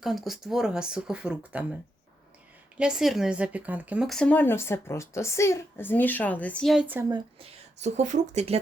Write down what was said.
Запіканку з творога з сухофруктами. Для сирної запіканки максимально все просто. Сир змішали з яйцями, сухофрукти для